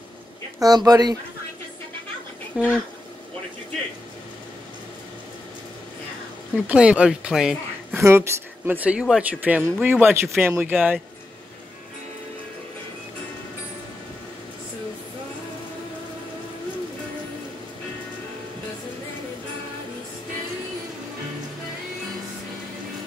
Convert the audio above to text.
Huh, buddy? What if I just said the hell with it? Hmm. What if you did? You playing? Oh, you playing. Oops. I'm gonna say you watch your family. Will you watch your Family Guy? So far away. Doesn't anybody stay in one place?